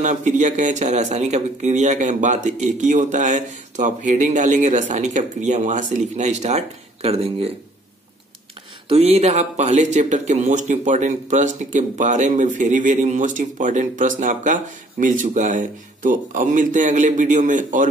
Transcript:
अपक्रिया कहें चाहे रासायनिक अपक्रिया कहें, बात एक ही होता है। तो आप हेडिंग डालेंगे रासायनिक अपक्रिया, वहां से लिखना स्टार्ट कर देंगे। तो ये रहा पहले चैप्टर के मोस्ट इंपॉर्टेंट प्रश्न के बारे में, very very most important प्रश्न आपका मिल चुका है। तो अब मिलते हैं अगले वीडियो में और।